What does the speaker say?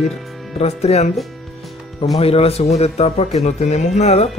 Ir rastreando. Vamos a ir a la segunda etapa, que no tenemos nada.